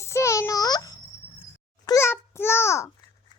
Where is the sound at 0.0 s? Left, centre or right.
Centre.